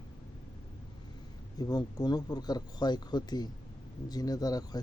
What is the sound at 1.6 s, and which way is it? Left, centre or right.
Speech, centre.